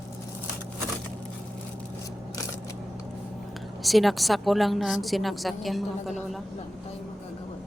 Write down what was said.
Sinaksak ko lang na ang sinaksak yan, mga kalola. Wala na tayong magagawa.